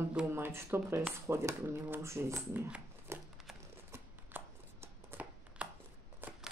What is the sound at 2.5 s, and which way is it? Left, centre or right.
Speech, centre.